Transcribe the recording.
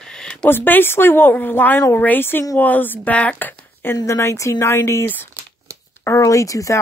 Was basically what Lionel Racing was back in the 1990s, early 2000s.